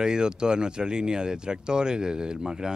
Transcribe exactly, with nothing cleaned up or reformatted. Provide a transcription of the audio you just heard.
Traído toda nuestra línea de tractores, desde el más grande.